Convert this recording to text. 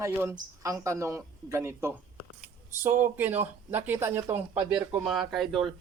Ngayon, ang tanong ganito. So okay no, nakita niyo tong pader ko mga ka-idol.